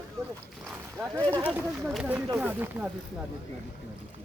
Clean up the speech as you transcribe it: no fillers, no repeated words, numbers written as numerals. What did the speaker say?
This না, this না, this না, দিস না, দিস না।